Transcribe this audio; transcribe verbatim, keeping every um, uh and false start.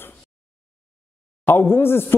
Alguns estudos